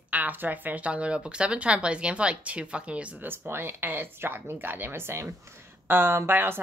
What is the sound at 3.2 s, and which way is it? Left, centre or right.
A woman's voice, right.